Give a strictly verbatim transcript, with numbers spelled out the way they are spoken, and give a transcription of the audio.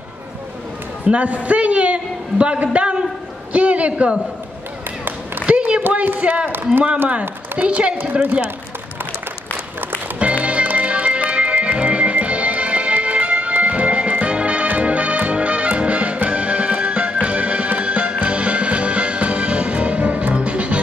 На сцене Богдан Келиков. Ты не бойся, мама. Встречайте, друзья!